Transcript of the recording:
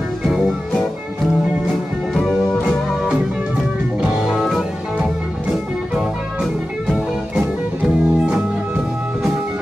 (no speech)